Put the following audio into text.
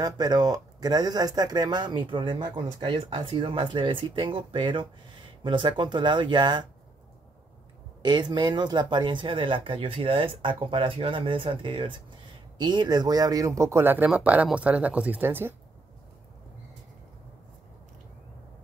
Pero gracias a esta crema mi problema con los callos ha sido más leve. Sí tengo, pero me los ha controlado ya. Es menos la apariencia de las callosidades a comparación a meses anteriores. Y les voy a abrir un poco la crema para mostrarles la consistencia.